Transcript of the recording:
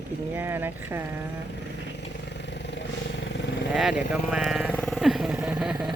กินหญ้านะคะ แล้วเดี๋ยวก็มา